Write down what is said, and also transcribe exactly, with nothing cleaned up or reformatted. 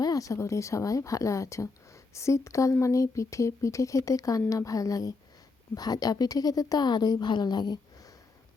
আশা করি সবাই ভালো আছো। শীতকাল মানে পিঠে, পিঠে খেতে কার না ভালো লাগে, ভাজা পিঠে খেতে তো আরোই ভালো লাগে।